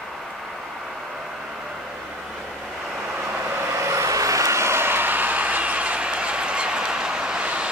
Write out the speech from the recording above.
(no speech)